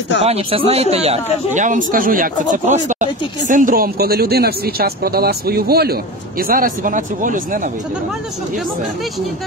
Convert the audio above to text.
Пані, це знаєте як? Я вам скажу як це. Це просто синдром, коли людина в свій час продала свою волю, і зараз вона цю волю зненавиділа. Це нормально, що в І все. демократичній.